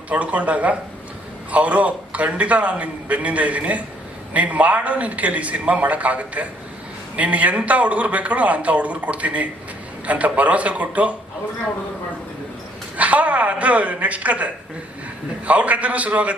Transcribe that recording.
ತೊಡ್ಕೊಂಡಾಗ ಅವರು ಖಂಡಿತ ನಾನು ನಿನ್ನ ಬೆನ್ನಿಂದ ಇದ್ದೀನಿ, ನೀನು ಮಾಡು, ನಿನ್ನ ಕೈಲಿ ಈ ಸಿನಿಮಾ ಮಾಡೋಕ್ಕಾಗುತ್ತೆ, ನಿನ್ಗೆ ಎಂಥ ಹುಡುಗರು ಬೇಕು ಅಂಥ ಹುಡುಗರು ಕೊಡ್ತೀನಿ ಅಂತ ಭರವಸೆ ಕೊಟ್ಟು. ಹಾ, ಅದು ನೆಕ್ಸ್ಟ್ ಕತೆ, ಅವ್ರ ಕತೆನೂ ಶುರುವಾಗುತ್ತೆ.